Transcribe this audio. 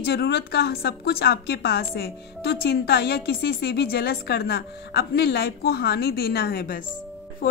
ज़रूरत का सब कुछ आपके पास है, तो चिंता या किसी से भी जलस करना अपने लाइफ को हानि देना है बस।